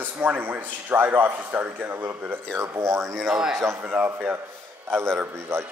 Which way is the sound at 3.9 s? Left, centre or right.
Right.